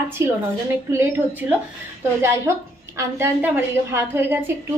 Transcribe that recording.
ছিল না, ওই জন্য একটু লেট হচ্ছিলো। তো যাই হোক, আনতে আনতে আমার এদিকে ভাত হয়ে গেছে, একটু।